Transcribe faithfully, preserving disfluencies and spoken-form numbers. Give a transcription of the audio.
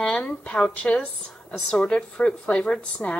ten pouches assorted fruit flavored snacks.